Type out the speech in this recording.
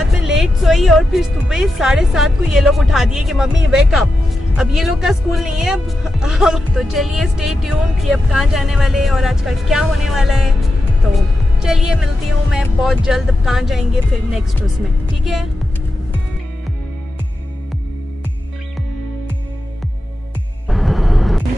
मैं लेट सोई और फिर सुबह 7:30 को ये लोग उठा दिए कि mummy wake up. अब ये लोग का स्कूल नहीं है अब। तो चलिए स्टे ट्यून कि अब कहाँ जाने वाले हैं और आज का क्या होने वाला है। तो चलिए मिलती हूँ मैं बहुत जल्द, अब कहाँ जाएंगे फिर नेक्स्ट उसमें, ठीक है।